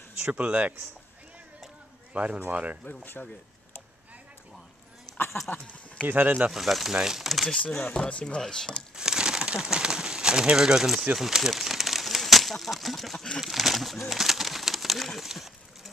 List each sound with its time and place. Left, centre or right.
0.2 s speech: right
0.5 s speech: right
2.1 s speech: right
2.8 s speech: left
5.1 s a sound: left
6.0 s speech: right
6.5 s speech: centre
7.8 s speech: left
8.9 s crumpling: centre
9.5 s speech: centre